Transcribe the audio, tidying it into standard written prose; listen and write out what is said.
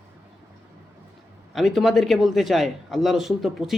আমি তোমাদেরকে বলতে চাই, আল্লাহ রসুল তো 25।